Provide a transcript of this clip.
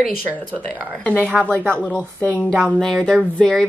Pretty sure that's what they are. And they have like that little thing down there. They're very,